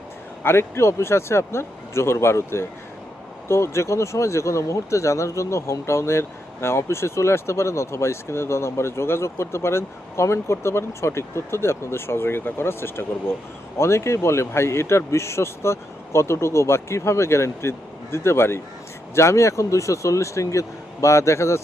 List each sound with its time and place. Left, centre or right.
0.4 s speech: left
13.7 s speech: left